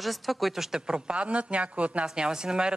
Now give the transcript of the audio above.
Които ще пропаднат, някои от нас няма да си намерят.